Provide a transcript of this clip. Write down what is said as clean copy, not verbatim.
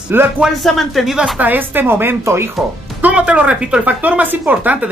La cual se ha mantenido hasta este momento, hijo. Como te lo repito, el factor más importante.